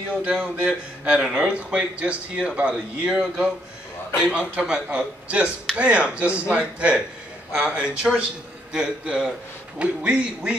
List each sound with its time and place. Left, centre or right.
0.2 s a man's voice: centre